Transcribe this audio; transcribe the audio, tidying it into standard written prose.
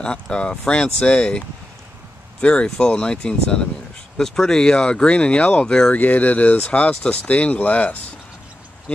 Francais, very full, 19 centimeters. This pretty green and yellow variegated is Hosta stained glass.